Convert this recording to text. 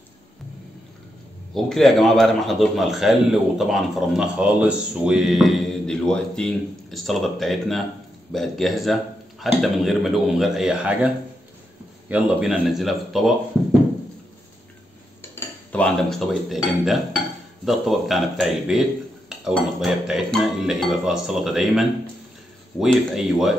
وبكده يا جماعة بعد ما إحنا ضفنا الخل وطبعا فرمناه خالص، ودلوقتي السلطة بتاعتنا بقت جاهزة حتى من غير ما ندوق من غير اي حاجة. يلا بينا ننزلها في الطبق. طبعا ده مش طبق التقديم، ده الطبق بتاعنا بتاع البيت أو المطبقيه بتاعتنا اللي هيبقى فيها السلطة دايما وفي اي وقت.